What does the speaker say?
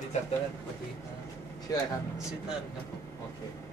ดีจัดเติ้ล สวัสดีครับ ชื่ออะไรครับ ชื่อเติ้ลครับผม โอเค